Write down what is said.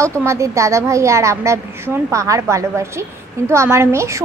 তোমাদের দাদাভাই আর আমরা ভীষণ পাহাড় ভালোবাসি, কিন্তু আমার মেয়ে।